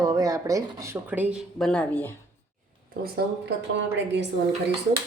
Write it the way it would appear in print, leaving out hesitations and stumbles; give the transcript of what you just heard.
હવે આપણે સુખડી બનાવીએ. તો સૌ પ્રથમ આપણે ગેસ ઓન કરીશું.